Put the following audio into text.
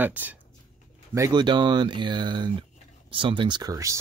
Megalodon and Something's Curse.